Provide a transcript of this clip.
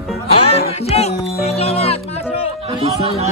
Masuk, masuk, Mas, masuk.